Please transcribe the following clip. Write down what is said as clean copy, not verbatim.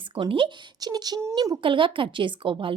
తీసుకొని చిన్ని చిన్ని ముక్కలుగా కట్ చేసుకోవాలి.